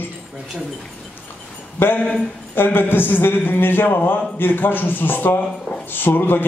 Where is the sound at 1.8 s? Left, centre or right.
Left.